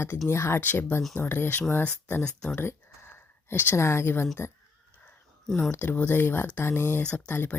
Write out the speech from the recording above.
ಹತ್ತಿದ್ನಿ, heart shape ಬಂತು ನೋಡ್ರಿ. ಎಷ್ಟು ಮಸ್ತ್ ಅನ್ನಿಸ್ತು ನೋಡ್ರಿ, ಎಷ್ಟು ಚೆನ್ನಾಗಿ ಬಂತು ನೋಡ್ತಿರ್ಬೋದು. ಇವಾಗ ತಾನೇ ಸ್ವಲ್ಪ ತಾಲಿಪಟ್ಟು.